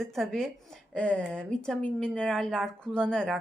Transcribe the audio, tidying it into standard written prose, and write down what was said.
Tabii vitamin, mineraller kullanarak.